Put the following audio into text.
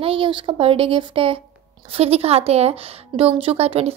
ना ये उसका बर्थडे गिफ्ट है। फिर दिखाते हैं डोंगजू का 25